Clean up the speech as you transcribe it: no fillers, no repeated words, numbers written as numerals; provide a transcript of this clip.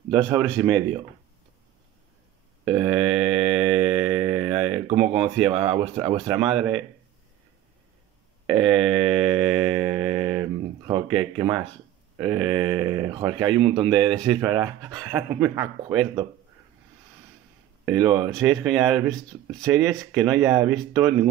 Dos sobres y medio. Cómo conocí a vuestra madre. Joder, ¿qué más? Joder, es que hay un montón de series, pero ahora no me acuerdo. Y luego, series que no haya visto, series que no haya visto en ningún